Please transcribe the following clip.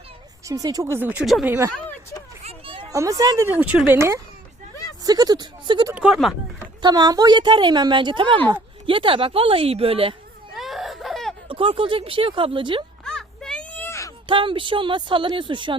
Şimdi seni çok hızlı uçuracağım Eymen. Ama sen dedin uçur beni. Sıkı tut. Sıkı tut, korkma. Tamam, o yeter Eymen bence, tamam mı? Yeter bak, vallahi iyi böyle. Korkulacak bir şey yok ablacığım. Tamam, bir şey olmaz, sallanıyorsun şu an.